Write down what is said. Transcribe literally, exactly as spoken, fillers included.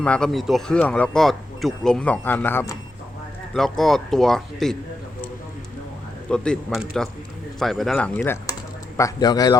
มาก็มีตัวเครื่องแล้วก็จุกลมสองอันนะครับ แล้วก็ตัวติด ตัวติดมันจะใส่ไปด้านหลังนี้แหละ ไปเดี๋ยวไงเรา